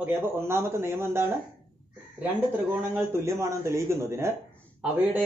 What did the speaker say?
Okay, അപ്പോൾ ഒന്നാമത്തെ നിയമം എന്താണ്? രണ്ട് ത്രികോണങ്ങൾ തുല്യമാണെന്ന് തെളിയിക്കുന്നതിന് അവയുടെ